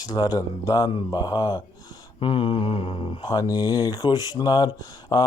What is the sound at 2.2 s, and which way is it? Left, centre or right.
Mantra, left.